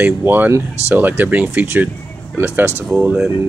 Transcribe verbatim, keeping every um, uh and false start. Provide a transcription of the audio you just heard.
They won, so like they're being featured in the festival and.